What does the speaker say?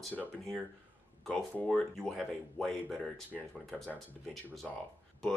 Sit up in here, go forward. You will have a way better experience when it comes down to DaVinci Resolve. But